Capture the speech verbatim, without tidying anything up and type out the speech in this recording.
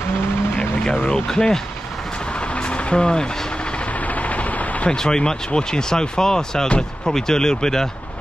There we go, we're all clear. Right. Thanks very much for watching so far. So I'm gonna probably do a little bit of